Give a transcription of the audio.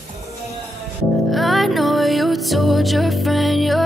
I know you told your friend you're.